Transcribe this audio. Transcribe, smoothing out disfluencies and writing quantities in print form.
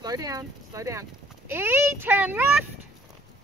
Slow down, slow down. E, turn left.